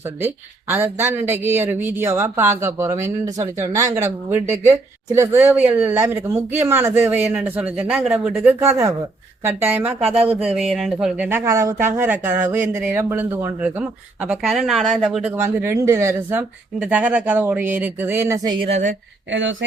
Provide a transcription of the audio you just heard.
சொல்லி அதைத்தான் இன்றைக்கு ஒரு வீடியோவா பார்க்க போறோம். என்னன்னு சொல்லி சொன்னா, எங்கட வீட்டுக்கு சில தேவைகள் எல்லாம் இருக்கு. முக்கியமான தேவை என்னன்னு சொல்லி சொன்னா, எங்கட வீட்டுக்கு கதவு கட்டாயமா கதவு தேவை என்னன்னு சொல்லி சொன்னா, கதவு தகர கதவு எந்த நேரம் விழுந்து கொண்டிருக்கும். அப்ப கனநாடா இந்த வீட்டுக்கு வந்து 2 வருஷம் இந்த தகர கதவோடைய இருக்குது. என்ன செய்கிறது? ஏதோ.